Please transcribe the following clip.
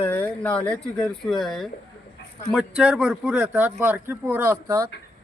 आहे, नाल्याची गैरसोय आहे, मच्छर भरपूर येतात, बारकी पोरं असतात.